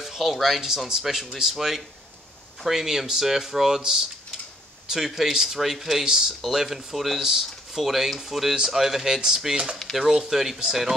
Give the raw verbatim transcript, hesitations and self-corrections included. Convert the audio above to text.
Whole range is on special this week. Premium surf rods, two piece, three piece, eleven footers, fourteen footers, overhead spin. They're all thirty percent off.